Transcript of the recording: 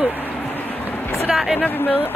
Så der ender vi med.